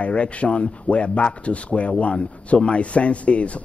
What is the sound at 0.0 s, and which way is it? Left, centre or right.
Speech, left.